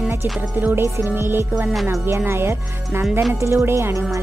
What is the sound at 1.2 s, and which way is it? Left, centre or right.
Speech, right.